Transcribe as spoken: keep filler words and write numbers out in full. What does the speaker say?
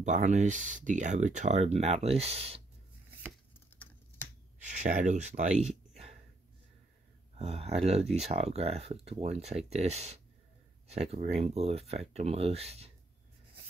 Bonus, the Avatar Malice, Shadows Light. Uh, I love these holographic ones like this. It's like a rainbow effect almost.